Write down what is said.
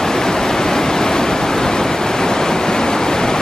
(no speech)